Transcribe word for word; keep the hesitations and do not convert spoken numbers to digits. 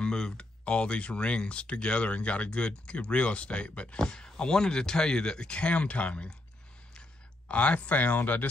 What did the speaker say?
Moved all these rings together and got a good, good real estate. But I wanted to tell you that the cam timing, I found, I just